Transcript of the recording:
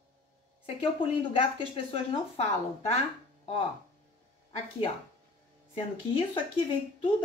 Esse aqui é o pulinho do gato que as pessoas não falam, tá? Ó, aqui, ó. Sendo que isso aqui vem tudo.